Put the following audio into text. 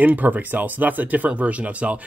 Imperfect Cell. So that's a different version of Cell.